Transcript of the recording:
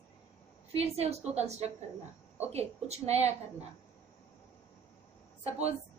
फिर से उसको कंस्ट्रक्ट करना, ओके, कुछ नया करना। सपोज।